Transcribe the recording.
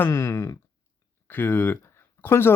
그 콘솔.